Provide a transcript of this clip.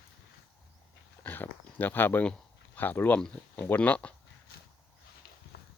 ครับเดี๋ยวพาเบิงภาพรวมข้างบนเนาะ